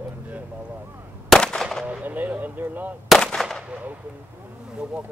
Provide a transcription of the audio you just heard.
Ever seen in my life. And they're not. They're open. They'll walk.